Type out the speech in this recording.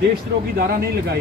देशद्रोह की धारा नहीं लगाई।